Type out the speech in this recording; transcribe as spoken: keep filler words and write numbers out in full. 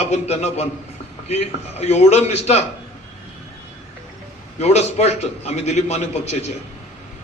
पण त्यांना पण की एवढं निष्ठा, एवढं स्पष्ट, आम्ही दिलीप माने पक्षाचे आहे.